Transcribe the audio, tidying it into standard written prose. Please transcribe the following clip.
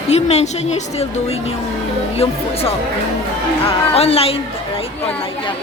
You mentioned you're still doing yung online, right? Online, yeah.